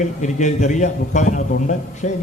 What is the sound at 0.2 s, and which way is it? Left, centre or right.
A man's voice, left.